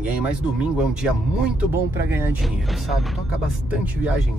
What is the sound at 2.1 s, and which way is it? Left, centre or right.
Speech, centre.